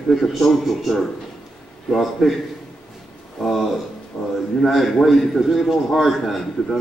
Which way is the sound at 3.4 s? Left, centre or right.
Centre.